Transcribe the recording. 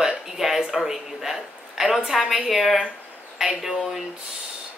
But you guys already knew that. I don't tie my hair. I don't.